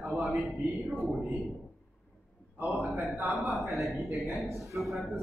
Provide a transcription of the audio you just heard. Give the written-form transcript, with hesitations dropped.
Awak ambil biru ni, awak akan tambahkan lagi dengan 10%.